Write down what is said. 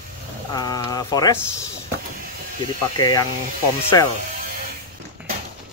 Forest. Jadi pakai yang foam cell.